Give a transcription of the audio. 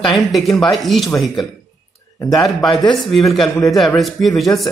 Time taken by each vehicle, and that by this we will calculate the average speed, which is